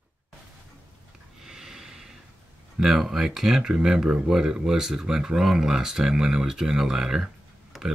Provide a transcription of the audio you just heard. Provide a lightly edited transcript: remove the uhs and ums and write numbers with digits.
Now, I can't remember what it was that went wrong last time when I was doing a ladder, but